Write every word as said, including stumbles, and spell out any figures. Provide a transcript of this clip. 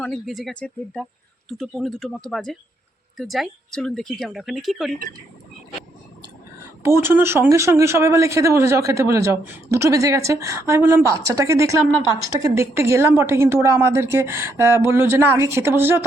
অনেক বেজে গেছে, দেড়টা, দুটো পৌনে দুটো মতো বাজে। তো যাই, চলুন দেখি কি আমরা ওখানে কী করি। পৌঁছানোর সঙ্গে সঙ্গে সবাই বলে খেতে বসে যাও, খেতে বসে যাও, দুটো বেজে গেছে। আমি বললাম বাচ্চাটাকে দেখলাম না, বাচ্চাটাকে দেখতে গেলাম বটে, কিন্তু ওরা আমাদেরকে বললো যে না আগে খেতে বসে যাও।